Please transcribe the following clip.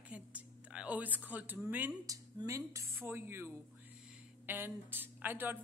Oh, it's called Mint for You. And I don't.